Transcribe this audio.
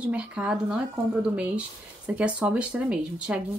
De mercado, não é compra do mês. Isso aqui é só besteira mesmo. Thiaguinho.